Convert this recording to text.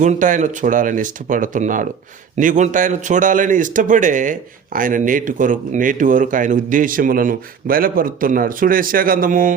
గుంట ఆయన చూడాలని ఇష్టపడుతున్నాడు. నీ గుంట ఆయన చూడాలని ఇష్టపడే ఆయన నేటి వరకు ఆయన ఉద్దేశములను బయలుపరుస్తున్నాడు. చూడు యెషయా గ్రంథము.